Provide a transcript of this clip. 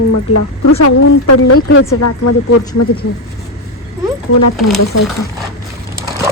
मग लाव. तृषा, ऊन पडलं इकडे, चल आतमध्ये पोर्च मध्ये घेऊ. उन्हात नाही बसायचं.